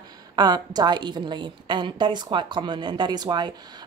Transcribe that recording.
die evenly, and that is quite common, and that is why